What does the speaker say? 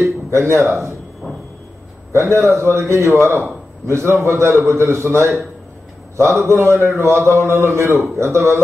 కన్యారాశి. కన్యారాశి వారికి ఈ వారం మిశ్రమ ఫలితాలు గోచరిస్తున్నాయి. సానుకూలమైనటువంటి వాతావరణంలో మీరు ఎంత